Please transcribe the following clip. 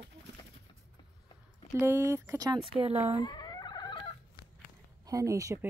Leave Kochanski alone. Henny should be